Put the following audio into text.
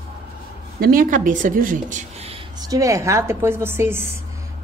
Na minha cabeça, viu, gente? Se tiver errado, depois vocês...